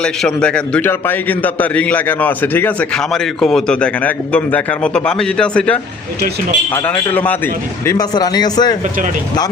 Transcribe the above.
Collection দেখেন, দুইটার পায়ে কিন্তু আপনার রিং লাগানো আছে, ঠিক আছে? খামারির কবুতর দেখেন, একদম দেখার মতো। বামে যেটা আছে এটা এটা হচ্ছে নর। আর ডানে হলো মাদি। ডিম বাচ্চা রানিং আছে? বাচ্চা রানিং। দাম।